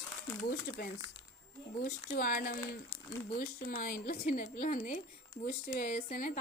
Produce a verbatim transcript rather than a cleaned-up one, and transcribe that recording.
Boost pens. Boost వాడడం, Boost మా ఇంట్లో చిన్నపిల్ల ఉంది, బూస్ట్ వేస్తేనే.